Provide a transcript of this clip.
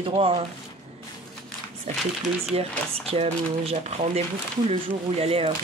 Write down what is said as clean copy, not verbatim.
Droit, hein. Ça fait plaisir parce que j'appréhendais beaucoup le jour où il allait.